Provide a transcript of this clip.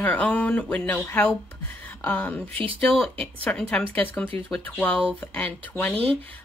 Her own with no help. She still certain times gets confused with 12 and 20.